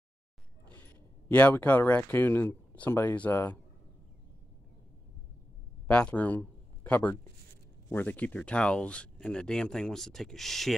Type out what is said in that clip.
Yeah, we caught a raccoon in somebody's bathroom cupboard where they keep their towels, and the damn thing wants to take a shit.